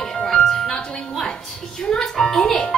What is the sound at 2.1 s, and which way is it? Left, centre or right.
Speech, centre.